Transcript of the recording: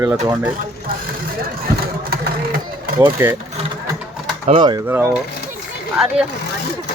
ఇలా చూడండి. Okay, hello, ఎదురావు.